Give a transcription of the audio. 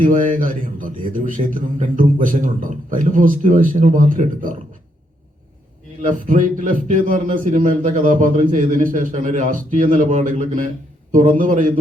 പോസിറ്റീവായ കാര്യങ്ങളുണ്ടാവില്ല. ഏത് വിഷയത്തിനും രണ്ടും വശങ്ങളുണ്ടാവും. അപ്പം അതിൽ പോസിറ്റീവ് വശങ്ങൾ മാത്രമേ എടുക്കാറുള്ളൂ. ഈ left right left എന്ന് പറഞ്ഞ സിനിമയിലത്തെ കഥാപാത്രം ചെയ്തതിന് ശേഷമാണ് രാഷ്ട്രീയ നിലപാടുകൾ ഇങ്ങനെ തുറന്നു പറയുന്നു.